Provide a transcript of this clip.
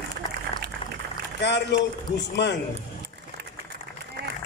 Carlos Guzmán.